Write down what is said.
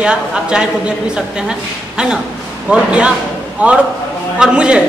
आप चाहे तो देख भी सकते हैं, है ना। कॉल किया और मुझे।